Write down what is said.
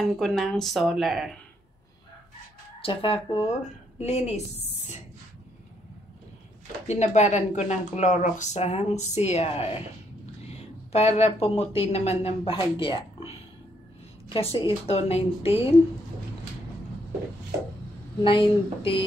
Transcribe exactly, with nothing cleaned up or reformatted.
Ko ng solar. Tsaka ko linis. Binabaran ko ng Clorox ang C R para pumuti naman ng bahagya. Kasi ito nineteen ninety.